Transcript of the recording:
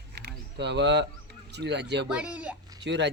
તો હવે ચિયું રાજ્ય બોલ, ચિયું રાજ્ય?